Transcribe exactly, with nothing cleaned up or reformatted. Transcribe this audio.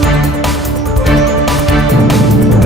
(no speech)